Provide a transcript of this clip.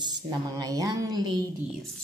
Na mga young ladies.